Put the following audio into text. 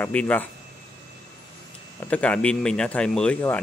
Pin vào. Tất cả pin mình đã thay mới các bạn.